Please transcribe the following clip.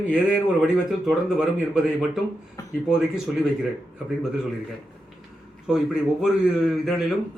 ஏதேனும் ஒரு வடிவத்தில் தொடர்ந்து வரும் என்பதை மட்டும் இப்போதைக்கு சொல்லி வைக்கிறேன் அப்படின்னு பதில் சொல்லியிருக்கேன். ஸோ இப்படி ஒவ்வொரு இதழிலும்.